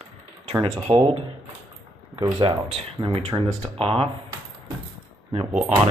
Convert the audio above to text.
Turn it to hold, goes out. And then we turn this to off, and it will